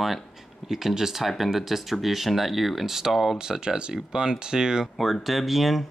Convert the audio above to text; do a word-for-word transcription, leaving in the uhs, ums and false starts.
You can just type in the distribution that you installed, such as Ubuntu or Debian.